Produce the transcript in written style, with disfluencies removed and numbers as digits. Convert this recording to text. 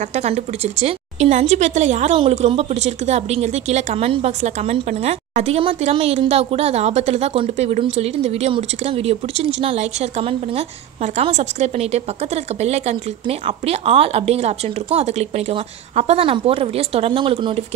கரெக்டாக கண்டுபிடிச்சிருச்சு. இந்த 5 பேர்த்தில் யாரை உங்களுக்கு ரொம்ப பிடிச்சிருக்குது அப்படிங்கிறது கீழே கமெண்ட் பாக்ஸில் கமெண்ட் பண்ணுங்கள். அதிகமாக திறமை இருந்தால் கூட அது ஆபத்தில் தான் கொண்டு போய் விடும்னு சொல்லிட்டு இந்த வீடியோ முடிச்சுக்கிறேன். வீடியோ பிடிச்சிருந்துச்சுன்னா like, share, comment பண்ணுங்கள். மறக்காமல் சப்ஸ்கிரைப் பண்ணிவிட்டு பக்கத்தில் இருக்க bell icon click பண்ணி அப்படியே ஆல் அப்படிங்கிற ஆப்ஷன் இருக்கும், அதை கிளிக் பண்ணிக்கோங்க. அப்போ தான் நான் போடுற வீடியோஸ் தொடர்ந்து உங்களுக்கு நோட்டிஃபிகேஷன்.